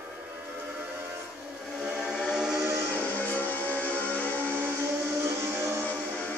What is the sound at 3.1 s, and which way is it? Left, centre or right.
Music, left.